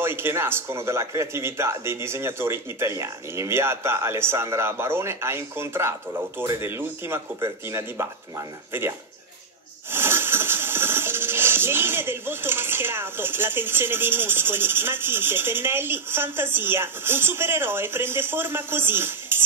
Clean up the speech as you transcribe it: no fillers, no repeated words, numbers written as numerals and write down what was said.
Che nascono dalla creatività dei disegnatori italiani. L'inviata Alessandra Barone ha incontrato l'autore dell'ultima copertina di Batman. Vediamo. Le linee del volto mascherato, la tensione dei muscoli, matite, pennelli, fantasia. Un supereroe prende forma così.